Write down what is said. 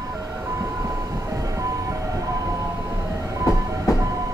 (no speech)